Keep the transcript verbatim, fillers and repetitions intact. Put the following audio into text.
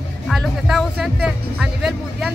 A los que están ausentes a nivel mundial.